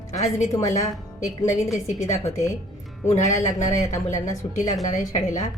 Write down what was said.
आज मी तुम्हाला एक नवीन रेसिपी दाखवते. उन्हाळा लागणार आहे, आता मुलांना सुट्टी लागणार आहे शाळेला.